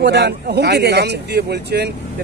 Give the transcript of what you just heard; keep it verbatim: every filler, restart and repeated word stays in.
প্রধান হুমকি দিয়ে যাচ্ছেন। নাম দিয়ে বলছেন।